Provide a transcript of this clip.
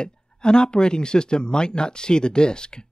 An operating system might not see the disk.